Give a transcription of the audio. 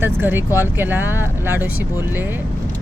आताच घरी कॉल केला, लाडूशी बोलले.